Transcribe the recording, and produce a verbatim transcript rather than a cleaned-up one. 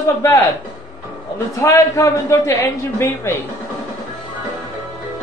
Not bad. The Tire Carbon Doctor Engine beat me.